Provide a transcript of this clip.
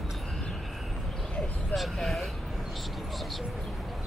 It's okay.